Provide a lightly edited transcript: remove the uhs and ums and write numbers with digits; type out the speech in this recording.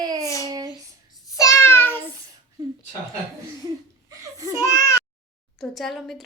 તો ચાલો મિત્રો.